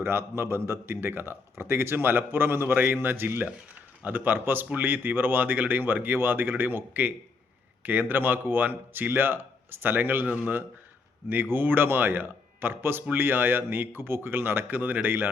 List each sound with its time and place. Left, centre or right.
0.0 s a man's voice: right